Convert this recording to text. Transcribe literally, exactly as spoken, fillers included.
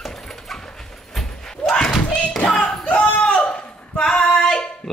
What? Don't go! Bye!